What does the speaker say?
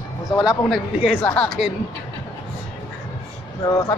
So wala pong nagbibigay sa akin. So sabi